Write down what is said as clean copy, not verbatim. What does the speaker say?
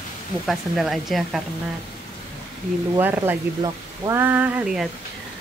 Buka sendal aja karena di luar lagi blok. Wah, lihat.